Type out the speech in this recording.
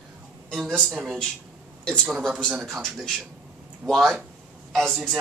In this image, it's going to represent a contradiction. Why? As the example.